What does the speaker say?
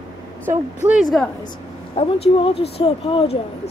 So please, guys, I want you all just to apologize.